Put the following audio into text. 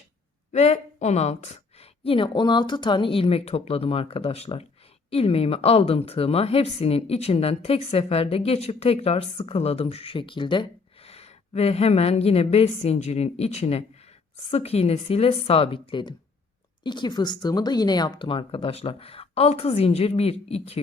Ve 16. Yine 16 tane ilmek topladım arkadaşlar. İlmeğimi aldım tığıma, hepsinin içinden tek seferde geçip tekrar sıkıladım şu şekilde. Ve hemen yine 5 zincirin içine sık iğnesiyle sabitledim. 2 fıstığımı da yine yaptım arkadaşlar. 6 zincir 1 2.